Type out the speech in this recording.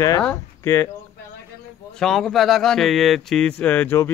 है कि शौक पैदा करना। कि ये चीज़ जो भी।